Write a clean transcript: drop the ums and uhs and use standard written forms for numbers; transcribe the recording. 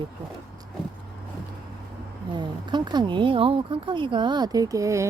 있고. 예, 캉캉이. 캉캉이가 되게.